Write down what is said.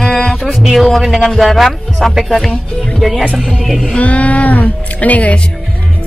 Terus dilumurin dengan garam sampai kering. Jadinya seperti kayak gini. Ini guys.